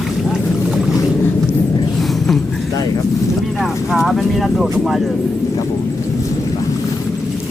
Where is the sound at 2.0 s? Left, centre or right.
Centre.